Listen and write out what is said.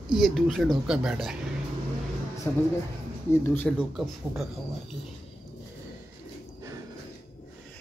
ये दूसरे डॉग का बेड है, समझ गए। ये दूसरे डॉग का फूड रखा हुआ है।